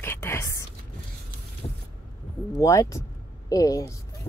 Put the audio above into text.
Look at this. What is